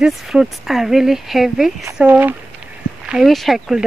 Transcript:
These fruits are really heavy, so I wish I could